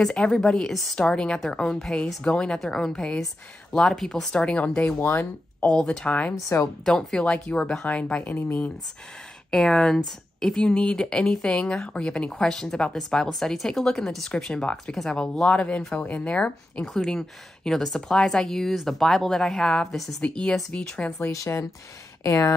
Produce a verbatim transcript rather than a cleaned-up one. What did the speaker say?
Because everybody is starting at their own pace, going at their own pace. A lot of people starting on day one all the time. So don't feel like you are behind by any means. And if you need anything or you have any questions about this Bible study, take a look in the description box because I have a lot of info in there, including, you know, the supplies I use, the Bible that I have. This is the E S V translation. And